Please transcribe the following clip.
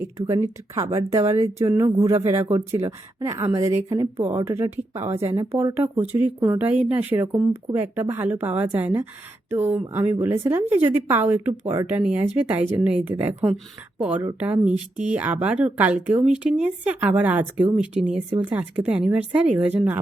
একটুখানি খাবার দাবারের জন্য ঘোরাফেরা করছিল। মানে আমাদের এখানে পরোটাটা ঠিক পাওয়া যায় না, পরোটা কচুরি কোনোটাই না সেরকম খুব একটা ভালো পাওয়া যায় না। তো আমি বলেছিলাম যে যদি পাও একটু পরোটা নিয়ে আসবে, তাই জন্য এই যে দেখো পরোটা, মিষ্টি, আবার কালকেও মিষ্টি নিয়ে এসছে, আবার আজকেও মিষ্টি নিয়ে এসছে। বলছে আজকে তো অ্যানিভার্সারি, ওই জন্য।